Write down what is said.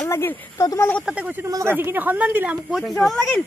লাগিল। তো তোমালোকৰ তাতে গৈছো, তোমালোকে যিখিনি সন্মান দিলে আমাক বহুত বেছি ভাল লাগিল।